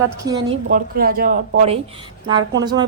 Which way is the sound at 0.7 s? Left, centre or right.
Right.